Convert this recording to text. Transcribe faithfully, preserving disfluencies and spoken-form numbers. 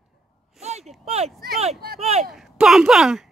Haide, hai, hai, hai! Pam, pam!